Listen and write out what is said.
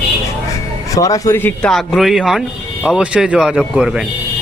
সরাসরি শিখতে আগ্রহী হন অবশ্যই যোগাযোগ করবেন।